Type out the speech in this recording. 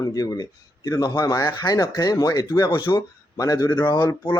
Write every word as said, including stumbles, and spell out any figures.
নেকি বুলি। কিন্তু নহয়, মায়ে খাই নাথাকে। মই এইটোৱে কৈছোঁ, মানে যদি ধৰা হ'ল পোলাও।